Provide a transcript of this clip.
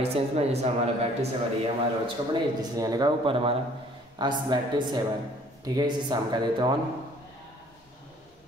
Sense में जैसा हमारा बैटरी सेवर, ये हमारा रोज का बने, जैसे यहाँ लिखा ऊपर हमारा आस बैटरी सेवर, ठीक है। इसे हम कर देते हैं ऑन।